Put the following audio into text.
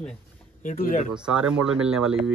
में A to Z। ये देखो सारे मॉडल मिलने वाले।